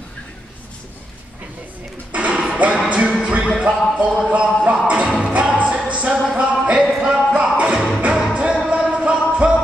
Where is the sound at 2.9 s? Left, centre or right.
Right.